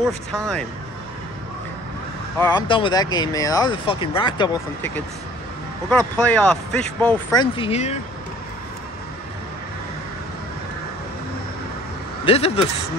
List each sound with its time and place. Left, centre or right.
2.3 s speech: centre
7.5 s speech: centre
12.3 s speech: centre